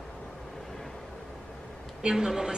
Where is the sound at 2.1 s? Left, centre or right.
Centre.